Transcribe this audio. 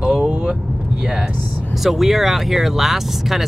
Oh yes. So we are out here last kind of